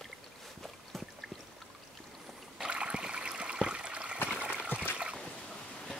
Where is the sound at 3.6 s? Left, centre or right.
Right.